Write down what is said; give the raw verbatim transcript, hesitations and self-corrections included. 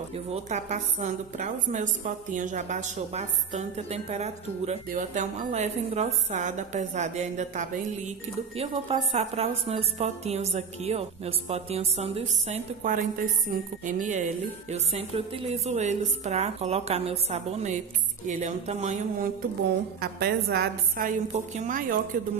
Eu vou tá passando para os meus potinhos, já baixou bastante a temperatura, deu até uma leve engrossada, apesar de ainda tá bem líquido. E eu vou passar para os meus potinhos aqui, ó. Meus potinhos são de cento e quarenta e cinco mililitros. Eu sempre utilizo eles para colocar meus sabonetes. E ele é um tamanho muito bom, apesar de sair um pouquinho maior que o do